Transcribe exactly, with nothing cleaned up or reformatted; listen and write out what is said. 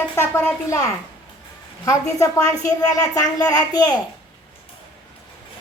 शकता परातीला. हळदीचं पान शरीराला चांगलं राहते.